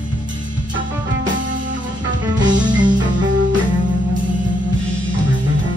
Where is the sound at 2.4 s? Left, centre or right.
Centre.